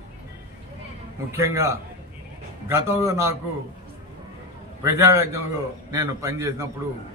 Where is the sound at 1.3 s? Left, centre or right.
Centre.